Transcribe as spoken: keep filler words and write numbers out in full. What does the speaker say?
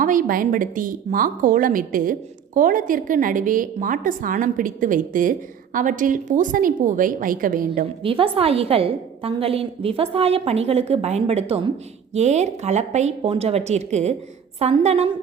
மாவை பயன்படுத்தி மாக்கோலமிட்டு கோலத்திற்கு நடுவே மாட்டு சாணம் பிடித்து வைத்து அவற்றில் பூசணி பூவை வைக்க வேண்டும். விவசாயிகள் தங்களின் விவசாய பணிகளுக்கு பயன்படுத்தும் ஏர், கலப்பை போன்றவற்றிற்கு சந்தனம்.